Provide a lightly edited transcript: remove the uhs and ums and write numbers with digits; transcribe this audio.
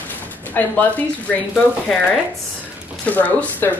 I love these rainbow carrots to roast. They're